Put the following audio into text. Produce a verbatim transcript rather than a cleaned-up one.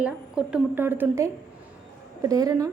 కొట్టుమిట్టాడుతుంటే ప్రేరణ.